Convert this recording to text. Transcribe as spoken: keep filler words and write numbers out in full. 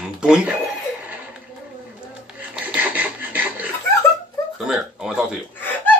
Doink. Come here. I want to talk to you.